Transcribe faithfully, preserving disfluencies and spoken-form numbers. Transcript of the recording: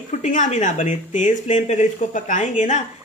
फुटियां भी ना बने। तेज फ्लेम पे अगर इसको पकाएंगे ना।